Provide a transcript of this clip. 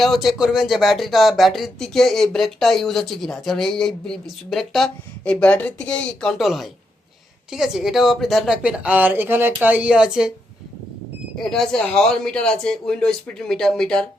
এটাও চেক করবেন যে ব্যাটারির দিকে এই ব্রেকটা ইউজ হচ্ছে কিনা, কারণ এই ব্রেকটা এই ব্যাটারির থেকেই কন্ট্রোল হয়, ঠিক আছে? এটাও আপনি ধ্যান রাখবেন। আর এখানে একটা ইয়ে আছে, এটা আছে হাওয়ার মিটার আছে, window speed metre.